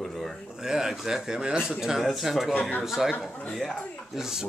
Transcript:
Ecuador. Yeah, exactly. I mean, that's a 10, 12 year cycle. Yeah.